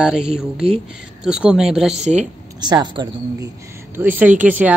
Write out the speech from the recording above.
रही होगी तो उसको मैं ब्रश से साफ़ कर दूँगी। तो इस तरीके से आप।